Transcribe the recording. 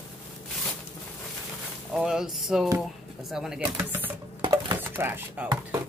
Also, because I want to get this trash out.